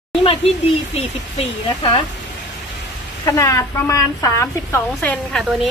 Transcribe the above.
นี่มาที่ D44 นะคะ ขนาดประมาณ 32 เซนค่ะตัวนี้